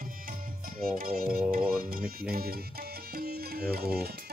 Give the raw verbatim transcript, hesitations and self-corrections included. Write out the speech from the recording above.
और निकलेंगे है वो।